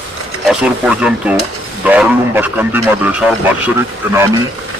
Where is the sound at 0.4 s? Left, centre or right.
Centre.